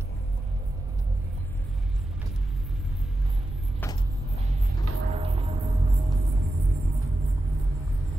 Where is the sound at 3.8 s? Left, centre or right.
Centre.